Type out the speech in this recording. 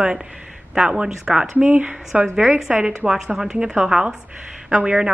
But that one just got to me. So I was very excited to watch The Haunting of Hill House, and we are now